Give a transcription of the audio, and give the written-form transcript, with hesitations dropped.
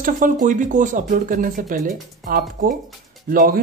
First of all, कोई भी course upload करने से पहले आपको लॉगिन।